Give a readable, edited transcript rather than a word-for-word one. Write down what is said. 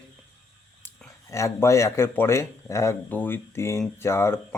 1 by 1-এর পরে 1, 2, 3, 4,